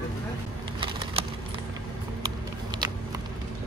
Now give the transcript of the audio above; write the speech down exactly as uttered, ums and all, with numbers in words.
(no speech)